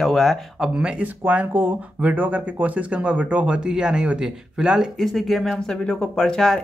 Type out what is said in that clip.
हुआ है। अब मैं इस कॉइन को विड्रॉ करके कोशिश करूंगा विड्रॉ होती है या नहीं होती है। फिलहाल इस गेम में हम सभी लोग को प्रचार।